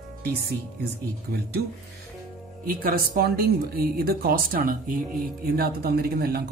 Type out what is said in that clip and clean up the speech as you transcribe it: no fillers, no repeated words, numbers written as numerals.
TC is equal to ഈ corresponding, ഇത് cost ആണ്, ഇതിന്റെ അകത്ത് തന്നിരിക്കുന്ന എല്ലാം.